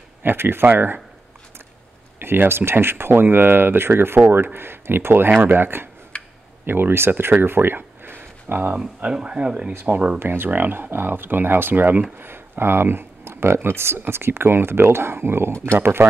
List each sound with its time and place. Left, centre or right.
0.2 s speech: right
0.7 s speech: right
2.1 s speech: right
7.4 s a sound: right
9.0 s speech: right
9.7 s speech: right
10.1 s speech: right
12.2 s speech: right